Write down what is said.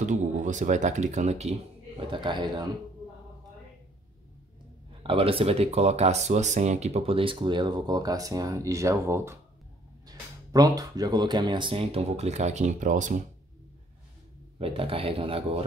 Do Google. Você vai estar clicando aqui, vai estar carregando. Agora você vai ter que colocar a sua senha aqui para poder excluir ela. Eu vou colocar a senha e já eu volto. Pronto, já coloquei a minha senha, então vou clicar aqui em próximo. Vai estar carregando agora.